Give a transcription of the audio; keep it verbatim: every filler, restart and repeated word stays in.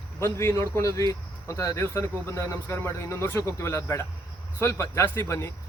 ಬಂದ್ವಿ, ನೋಡ್ಕೊಂಡೋದ್ವಿ, ಒಂಥರ ದೇವಸ್ಥಾನಕ್ಕೆ ಹೋಗಿ ಬಂದಾಗ ನಮಸ್ಕಾರ ಮಾಡಿದ್ವಿ, ಇನ್ನೊಂದು ವರ್ಷಕ್ಕೆ ಹೋಗ್ತೀವಲ್ಲ, ಅದು ಬೇಡ. ಸ್ವಲ್ಪ ಜಾಸ್ತಿ ಬನ್ನಿ.